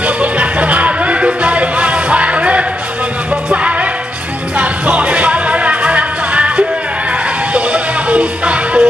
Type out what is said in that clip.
Baka sakali tayo ang hari. Mga babae, utak ko, wala ka lang sa akin. Ito na utak ko.